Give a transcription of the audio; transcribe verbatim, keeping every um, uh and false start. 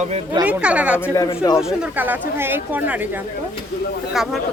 অনেক কালার আছে, খুব সুন্দর সুন্দর কালার আছে। ভাই, এই কর্নারে যান তো, কাভার।